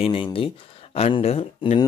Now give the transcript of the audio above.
అయింది. అండ్ నిన్న.